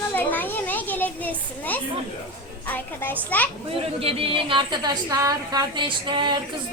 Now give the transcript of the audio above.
Aralarından yemeğe gelebilirsiniz arkadaşlar. Buyurun gelin arkadaşlar, kardeşler, kızlar.